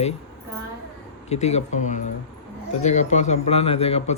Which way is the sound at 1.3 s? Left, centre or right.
Centre.